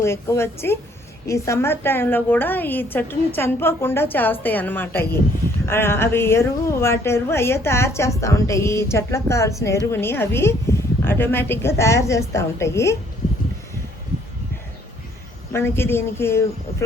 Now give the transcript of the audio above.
ఎక్కువ వచ్చి ఈ సమ్మర్ టైంలో కూడా ఈ చెట్టుని చనిపోకుండా చేస్తాయి అన్నమాట. అవి ఎరువు, వాటి ఎరువు అయ్యే తయారు చేస్తూ ఉంటాయి. ఈ చెట్లకు కావాల్సిన ఎరువుని అవి ఆటోమేటిక్గా తయారు చేస్తూ ఉంటాయి. మనకి దీనికి.